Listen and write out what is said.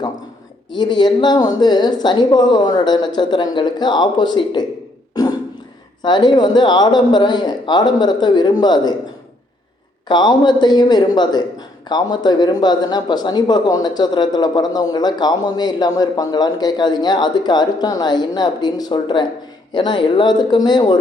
இது எல்லாம் வந்து சனி பகவானோட நட்சத்திரங்களுக்கு ஆப்போசிட்டு. சனி வந்து ஆடம்பரத்தை விரும்பாது, காமத்தையும் விரும்பாது. காமத்தை விரும்பாதுன்னா இப்போ சனி பகவான் நட்சத்திரத்தில் பிறந்தவங்களாம் காமமே இல்லாமல் இருப்பாங்களான்னு கேட்காதீங்க. அதுக்கு அர்த்தம் நான் என்ன அப்படின்னு சொல்கிறேன். ஏன்னா எல்லாத்துக்குமே ஒரு